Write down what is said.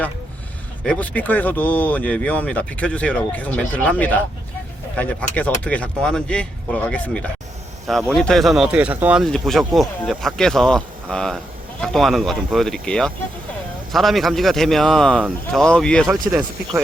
외부 스피커에서도 이제 위험합니다, 비켜주세요라고 계속 멘트를 합니다. 자, 이제 밖에서 어떻게 작동하는지 보러 가겠습니다. 자, 모니터에서는 어떻게 작동하는지 보셨고, 이제 밖에서 작동하는 거 좀 보여드릴게요. 사람이 감지가 되면 저 위에 설치된 스피커에